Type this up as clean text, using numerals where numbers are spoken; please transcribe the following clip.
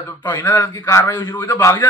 तौहीन अदालत की कार्रवाई शुरू हुई तो भाग।